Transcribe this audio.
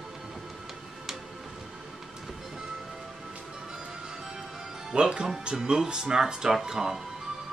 Welcome to MoveSmarts.com.